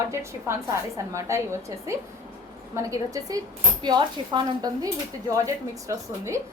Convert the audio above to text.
Georgette chiffon saris అనమాట. ఇవి వచ్చేసి మనకి ఇది వచ్చేసి ప్యూర్ షిఫాన్ ఉంటుంది, with georgette mixed వస్తుంది.